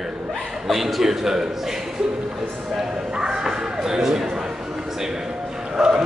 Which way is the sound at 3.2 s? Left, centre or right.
Centre.